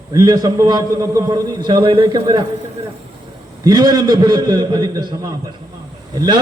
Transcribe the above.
വലിയ സംഭവമാക്കുന്നൊക്കെ പറഞ്ഞ് ഇൻഷാ അല്ലാഹ് വരാം. തിരുവനന്തപുരത്ത് അതിന്റെ സമാപനം. എല്ലാ